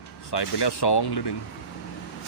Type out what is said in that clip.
ใส่ไปแล้วสองหรือหนึ่ง